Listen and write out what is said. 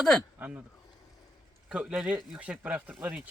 Anladım. Kökleri yüksek bıraktıkları için.